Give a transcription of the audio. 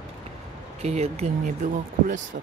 Kiedy nie było Królestwa.